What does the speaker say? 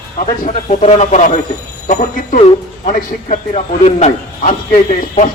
তাদের সাথে প্রতারণা করা হয়েছে। তখন কিন্তু অনেক শিক্ষার্থীরা বোঝেন নাই। আজকে এটা স্পষ্ট।